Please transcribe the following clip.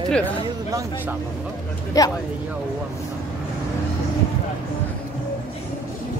Terug. Heel lang die staat nog. Ja.